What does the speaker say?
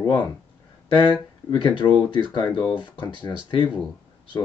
1. Then we can draw this kind of contingency table. So